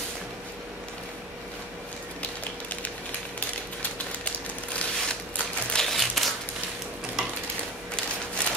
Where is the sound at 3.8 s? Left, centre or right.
Left.